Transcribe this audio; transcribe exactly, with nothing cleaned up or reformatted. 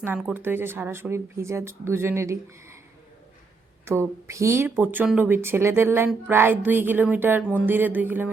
স্নান করতে হয়েছে, সারা শরীর ভিজা দুজনেরই। তো ভিড়, প্রচণ্ড ভিড়, ছেলেদের লাইন প্রায় দুই কিলোমিটার, মন্দিরে দুই কিলোমিটার।